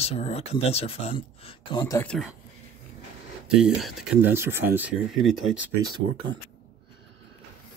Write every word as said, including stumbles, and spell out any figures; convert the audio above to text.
Or a condenser fan contactor. The, the condenser fan is here. Really tight space to work on.